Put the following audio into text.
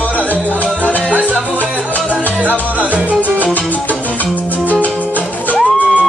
A esa mujer, la adoraré.